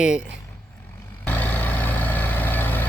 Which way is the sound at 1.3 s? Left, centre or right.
Left.